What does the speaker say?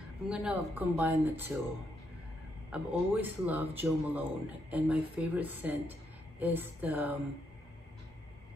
I'm gonna combine the two. I've always loved Jo Malone, and my favorite scent is the